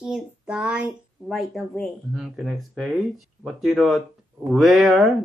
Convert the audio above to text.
He died right away. Okay, next page. Where?